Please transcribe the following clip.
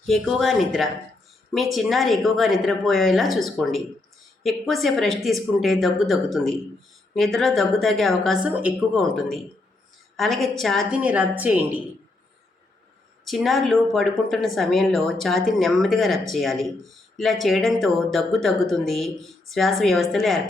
ఎక్కువగా నిద్ర. మీ చిన్నారి ఎక్కువగా నిద్రపోయేలా చూసుకోండి. ఎక్కువసేపు రెస్ట్ తీసుకుంటే దగ్గు తగ్గుతుంది. నిద్రలో దగ్గు తగ్గే అవకాశం ఎక్కువగా ఉంటుంది. అలాగే ఛాతీని రబ్ చేయండి. చిన్నారులు పడుకుంటున్న సమయంలో ఛాతీని నెమ్మదిగా రబ్ చేయాలి. ఇలా చేయడంతో దగ్గు తగ్గుతుంది, శ్వాస వ్యవస్థలో ఏర్పడుతుంది.